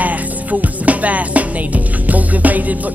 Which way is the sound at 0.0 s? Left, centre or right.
Right.